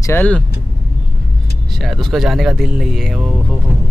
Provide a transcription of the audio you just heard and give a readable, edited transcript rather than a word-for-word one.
चल, शायद उसको जाने का दिल नहीं है। ओ हो।